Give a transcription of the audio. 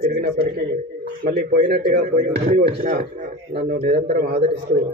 తిరిగినప్పటికీ మళ్ళీ పోయినట్టుగా పోయి మళ్ళీ వచ్చిన నన్ను నిరంతరం ఆదరిస్తూ.